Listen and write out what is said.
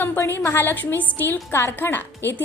Company Mahalakshmi steel कारखाना येथील.